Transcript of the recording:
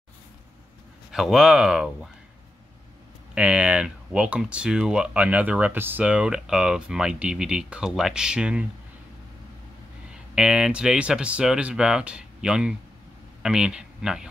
Hello, and welcome to another episode of my DVD collection. And today's episode is about